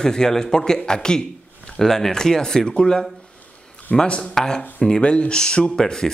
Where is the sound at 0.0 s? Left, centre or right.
Centre.